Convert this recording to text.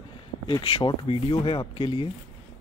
एक short video है आपके लिए।